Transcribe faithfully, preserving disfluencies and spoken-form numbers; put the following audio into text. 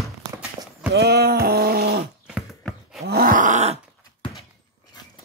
Ah! Ah!